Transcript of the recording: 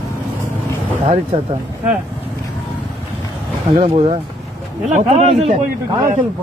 யாரிச்சாத்தான் அங்கதான் போகுதா? எல்லாம் காவாசல் போய்கிட்டு இருக்கு.